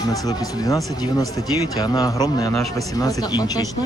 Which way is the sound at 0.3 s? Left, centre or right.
Centre.